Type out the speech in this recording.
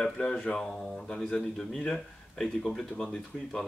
La plage, dans les années 2000, a été complètement détruite par